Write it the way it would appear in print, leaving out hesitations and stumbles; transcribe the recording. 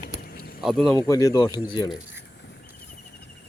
അത് നമുക്ക് വലിയ ദോഷം ചെയ്യാണ്.